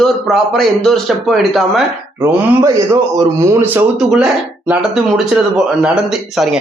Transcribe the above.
ஒரு ப்ராப்பரா எந்த ஒரு ஸ்டெப்பும் எடுக்காம ரொம்ப ஏதோ ஒரு 3 செவுத்துக்குள்ள நடந்து முடிச்சிறது நடந்து சாரிங்க.